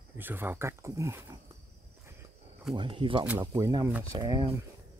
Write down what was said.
Bây giờ vào cắt cũng hy vọng là cuối năm nó sẽ.